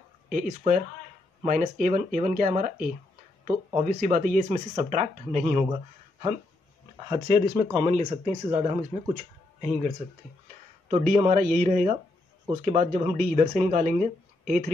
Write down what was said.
A square minus a1, a1 क्या है हमारा ए, तो ऑब्वियस सी बात है ये इसमें से सब्ट्रैक्ट नहीं होगा। हम हद से हद इसमें कॉमन ले सकते हैं, इससे ज़्यादा हम इसमें कुछ नहीं कर सकते। तो डी हमारा यही रहेगा। उसके बाद जब हम डी इधर से निकालेंगे, a3।